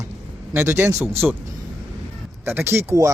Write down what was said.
ไนโตรเจนสูงสุด แต่ถ้าขี้กลัว